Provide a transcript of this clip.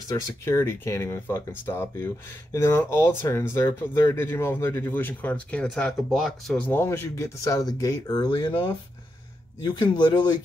Their security can't even fucking stop you. And then on all turns, their Digimon and their Digivolution cards can't attack a block. So as long as you get this out of the gate early enough, you can literally